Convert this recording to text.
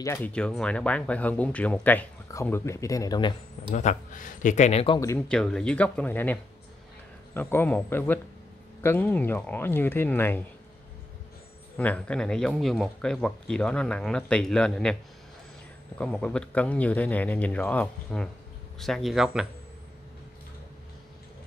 Giá thị trường ngoài nó bán phải hơn 4 triệu một cây, không được đẹp như thế này đâu nè, nói thật. Thì cây này nó có một điểm trừ là dưới gốc chỗ này nè anh em, nó có một cái vết cấn nhỏ như thế này nè, cái này nó giống như một cái vật gì đó nó nặng nó tì lên nè anh em, nó có một cái vết cấn như thế này anh em nhìn rõ không? Ừ. Sát dưới gốc nè.